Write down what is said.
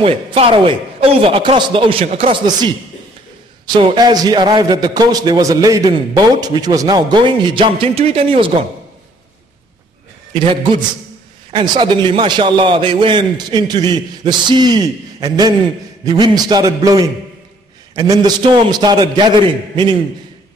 Far away, over, across the ocean, across the sea. So as he arrived at the coast, there was a laden boat which was now going. He jumped into it and he was gone. It had goods. And suddenly, mashallah, they went into the sea, and then the wind started blowing. And then the storm started gathering, meaning